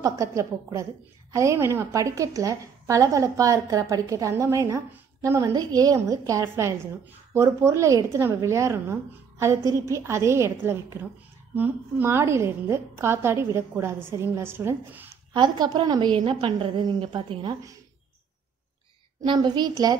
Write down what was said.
பக்கத்தில் போகக்கூடாது. அதே மாதிரி நம்ம படிக்கட்டில் பளபளப்பாக இருக்கிற படிக்கட்டு அந்த மாதிரினா நம்ம வந்து ஏறும்போது கேர்ஃபுல்லாக எழுதணும். ஒரு பொருளை எடுத்து நம்ம விளையாடணும், அதை திருப்பி அதே இடத்துல வைக்கணும். மாடியிலேருந்து காத்தாடி விடக்கூடாது. சரிங்களா ஸ்டூடெண்ட்ஸ்? அதுக்கப்புறம் நம்ம என்ன பண்ணுறது நீங்கள் பார்த்தீங்கன்னா, நம்ம வீட்டில்.